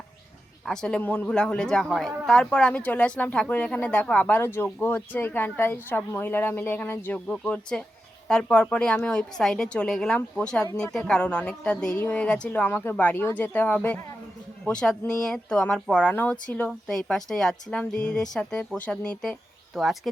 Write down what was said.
আসলে মন ভোলা হলে যা হয়। তারপর আমি চলে আসলাম ঠাকুরের এখানে। দেখো আবারও যজ্ঞ হচ্ছে এখানটায়, সব মহিলারা মিলে এখানে যজ্ঞ করছে। তারপর পরই আমি ওই সাইডে চলে গেলাম প্রসাদ নিতে, কারণ অনেকটা দেরি হয়ে গেছিলো, আমাকে বাড়িও যেতে হবে প্রসাদ নিয়ে। তো আমার পড়ানোও ছিল, তো এই পাশটায় যাচ্ছিলাম দিদিদের সাথে প্রসাদ নিতে। তো আজকে।